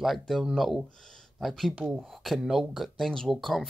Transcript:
Like, they'll know, like, people can know good things will come.